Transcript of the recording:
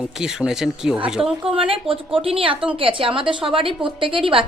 কি শুনেছেন, কি অভিযোগ? আতঙ্ক মানে কঠিনই আতঙ্কে আছে আমাদের সবারই, প্রত্যেকেরই।